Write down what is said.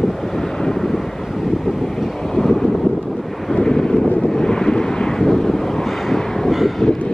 (no speech)